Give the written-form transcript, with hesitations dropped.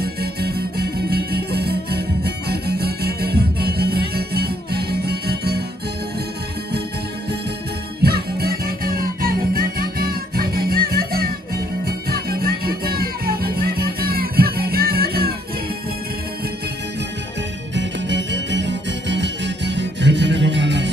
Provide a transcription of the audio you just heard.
Échale con ganas.